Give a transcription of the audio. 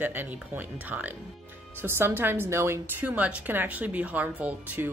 At any point in time. So sometimes knowing too much can actually be harmful to